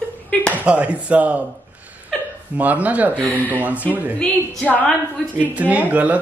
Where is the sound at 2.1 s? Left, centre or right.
Centre.